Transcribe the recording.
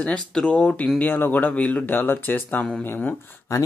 Next through out ఇండియాలో కూడా వీళ్ళు డెవలప్ చేస్తాము మేము అని.